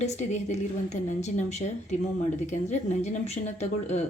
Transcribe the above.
ಅಷ್ಟೇ ದೇಹದಲ್ಲಿರುವಂಥ ನಂಜಿನಂಶ ರಿಮೂವ್ ಮಾಡೋದಕ್ಕೆ, ಅಂದರೆ ನಂಜಿನಂಶನ.